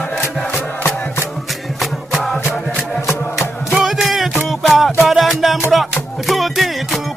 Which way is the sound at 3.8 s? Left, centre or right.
Centre.